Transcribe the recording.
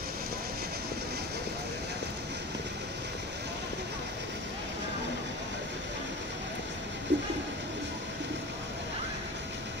(no speech)